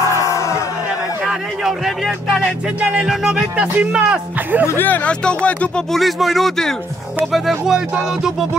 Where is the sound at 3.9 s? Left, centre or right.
Centre.